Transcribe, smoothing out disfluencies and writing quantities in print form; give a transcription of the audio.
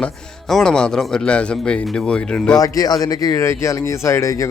അവിടെ മാത്രം ഒരു ലേശം പെയിന്റ് പോയിട്ടുണ്ട്. ബാക്കി അതിന്റെ കീഴേക്ക് അല്ലെങ്കിൽ സൈഡേക്ക്.